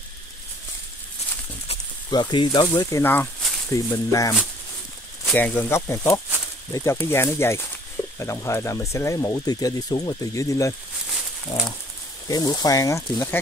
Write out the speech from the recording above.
Và khi đối với cây non thì mình làm càng gần gốc càng tốt để cho cái da nó dày, và đồng thời là mình sẽ lấy mũi từ trên đi xuống và từ dưới đi lên. Cái mũi khoan á, thì nó khác.